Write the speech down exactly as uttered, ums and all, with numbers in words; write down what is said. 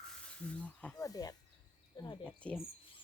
นี่ค่ะ ตัวแดดตัวแดด กระเทียม